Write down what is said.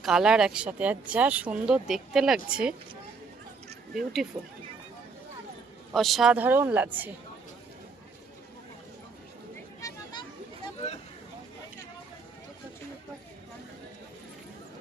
Colour একসাথে, আর যা সুন্দর দেখতে লাগছে, বিউটিফুল, অসাধারণ লাগছে।